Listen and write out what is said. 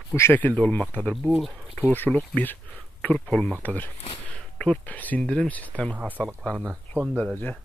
Bu şekilde olmaktadır. Bu turşuluk bir turp olmaktadır. Turp sindirim sistemi hastalıklarına son derece.